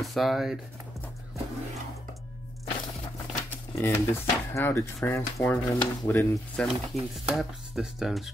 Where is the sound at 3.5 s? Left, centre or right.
Centre.